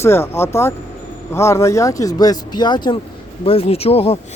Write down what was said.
Все, а так, гарна якість, без п'ятин, без нічого.